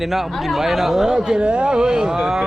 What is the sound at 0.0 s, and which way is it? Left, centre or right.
A woman's voice, centre.